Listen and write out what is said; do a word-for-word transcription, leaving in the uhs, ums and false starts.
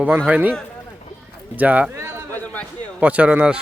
লাভবান হয়নি, যা প্রচারণার।